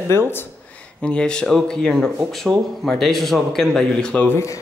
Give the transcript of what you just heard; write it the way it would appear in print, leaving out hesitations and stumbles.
Beeld. En die heeft ze ook hier in de oksel. Maar deze is al bekend bij jullie, geloof ik.